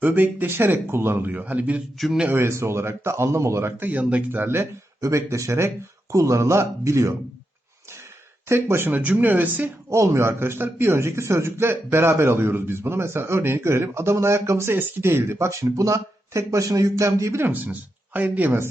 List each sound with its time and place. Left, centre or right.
0.0 s speech: right
1.3 s speech: right
2.0 s speech: centre
2.3 s a man's voice: right
3.8 s speech: right
4.9 s speech: right
8.4 s a man's voice: right
8.9 s speech: right
9.9 s a man's voice: right
14.7 s speech: right
17.5 s speech: right